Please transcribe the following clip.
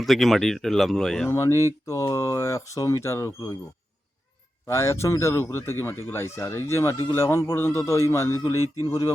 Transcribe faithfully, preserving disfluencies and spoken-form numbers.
থেকে মাটি লামলো? আনুমানিক তো একশো মিটারের উপরে হইব, প্রায় একশো মিটারের উপরে থেকে মাটিগুলো আইছে। আর এই যে মাটিগুলো এখন পর্যন্ত তো এই মাটিগুলো এই তিন পরিবার।